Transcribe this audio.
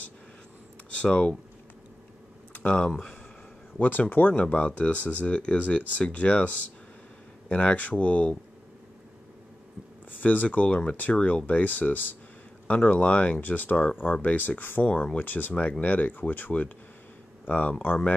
So what's important about this is it suggests an actual physical or material basis underlying just our basic form, which is magnetic, which would our